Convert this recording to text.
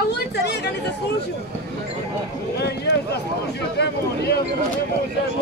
Ulica nije ga ni zaslužio. E, je zaslužio demon, je, ne može.